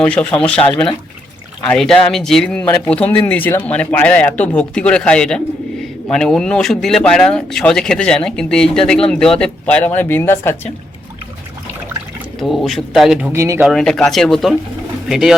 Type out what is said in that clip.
ওই সব সমস্যা আসবে না। আর এটা আমি যেদিন মানে প্রথম দিন দিয়েছিলাম, মানে পায়রা এত ভক্তি করে খায় এটা, মানে অন্য ওষুধ দিলে পায়রা সহজে খেতে চায় না, কিন্তু এইটা দেখলাম দেওয়াতে পায়রা মানে বিন্দাস খাচ্ছে। তো ওষুধটা আগে ঢুকিয়ে নিই, কারণ এটা কাচের বোতল, ফেটে।